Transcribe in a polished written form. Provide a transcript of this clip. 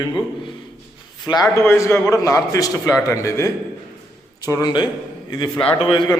Flat వైజ్గా కూడా north east flat అండి ఇది. చూడండి, ఇది ఫ్లాట్ వైజ్గా.